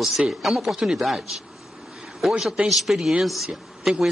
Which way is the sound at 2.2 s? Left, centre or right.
Centre.